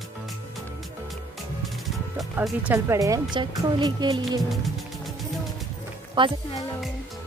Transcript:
तो अभी चल पड़े हैं जखोली के लिए। हेलो। हेलो।